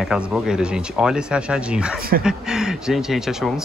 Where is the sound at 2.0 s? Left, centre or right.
Right.